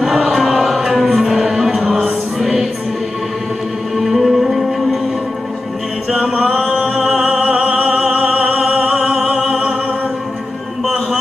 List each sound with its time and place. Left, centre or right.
0.0 s music: centre
3.9 s music: centre
6.1 s a capella: right
6.7 s music: centre
7.2 s opera: right; by 9.6 s centre